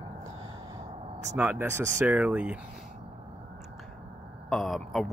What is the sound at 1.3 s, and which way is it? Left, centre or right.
Speech, centre.